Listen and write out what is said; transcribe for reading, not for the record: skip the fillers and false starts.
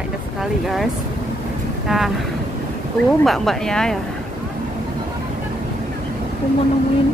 Indah sekali guys. Nah, tuh mbak-mbaknya ya. Aku mau nemuin.